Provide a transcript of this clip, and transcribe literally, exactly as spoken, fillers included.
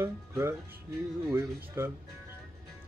Crush you with a stone.